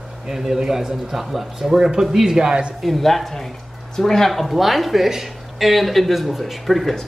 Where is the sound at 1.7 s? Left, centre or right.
Centre.